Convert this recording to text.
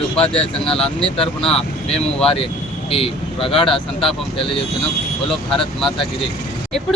ఉపాధ్యాయ సంఘాలు అన్ని తరపున మేము వారికి ప్రగాఢ సంతాపం తెలియజేస్తున్నాం. బోలో భారత్ మాతాకి జై. ఎప్పుడు.